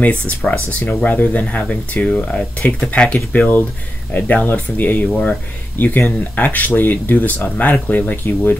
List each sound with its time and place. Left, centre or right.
0.5 s speech: left